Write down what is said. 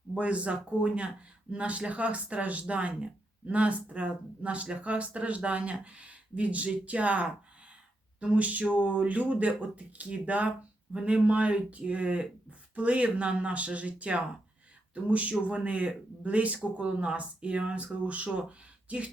Беззаконня, на шляхах страждання, на шляхах страждання від життя. Тому що люди отакі, да, вони мають вплив на наше життя, тому що вони близько коло нас. І я вам скажу, що ті,